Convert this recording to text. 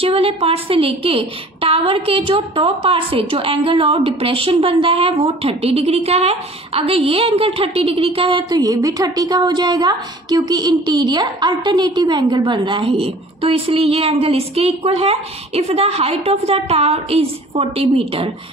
वाले पार्ट से लेके टावर के जो टॉप पार्ट से जो angle of depression बनता है वो 30 डिग्री का है। अगर ये एंगल 30 डिग्री का है तो ये भी 30 का हो जाएगा, क्योंकि interior alternative angle बन रहा है ये, तो इसलिए ये एंगल इसके इक्वल है। If the height of the tower is 40 metre।